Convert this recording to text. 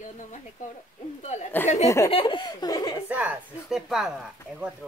Yo nomás le cobro $1. O sea, si usted paga en otro.